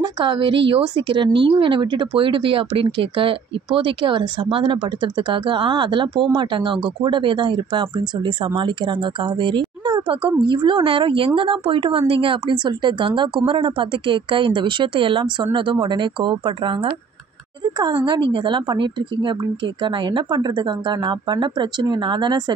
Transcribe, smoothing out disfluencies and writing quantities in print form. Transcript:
என்ன காவேரி யோசிக்கிற, நீயும் என்னை விட்டுட்டு போயிடுவியா அப்படின்னு கேட்க, இப்போதைக்கு அவரை சமாதானப்படுத்துறதுக்காக அதெல்லாம் போக மாட்டாங்க, அவங்க கூடவே தான் இருப்பேன் அப்படின்னு சொல்லி சமாளிக்கிறாங்க காவேரி. இன்னொரு பக்கம் இவ்வளோ நேரம் எங்கே தான் போயிட்டு வந்தீங்க அப்படின்னு சொல்லிட்டு கங்கா குமரனை பார்த்து கேட்க, இந்த விஷயத்தை எல்லாம் சொன்னதும் உடனே கோவப்படுறாங்க. எதுக்காகங்க நீங்கள் இதெல்லாம் பண்ணிட்டு இருக்கீங்க அப்படின்னு கேட்க, நான் என்ன பண்ணுறது கங்கா, நான் பண்ண பிரச்சனையை நான் தானே சரி.